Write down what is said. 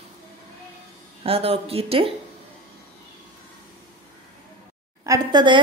അത് നോക്കിയിട്ട് അടുത്തത്.